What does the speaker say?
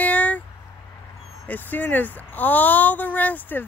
As soon as all the rest of